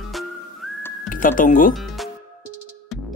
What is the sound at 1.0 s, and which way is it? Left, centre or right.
Speech, left.